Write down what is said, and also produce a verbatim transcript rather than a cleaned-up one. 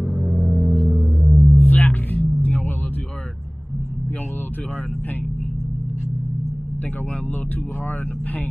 Fuck. I think I went a little too hard. I think I went a little too hard in the paint. I think I went a little too hard in the paint.